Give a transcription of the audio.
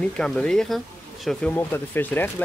Niet kan bewegen. Zoveel mogelijk dat de vis recht blijft.